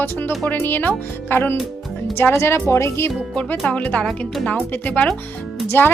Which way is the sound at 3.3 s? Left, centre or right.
Centre.